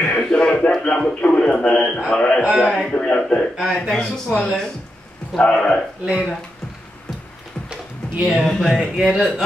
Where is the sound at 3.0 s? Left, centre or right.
Left.